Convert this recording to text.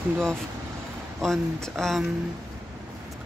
Dorf. Und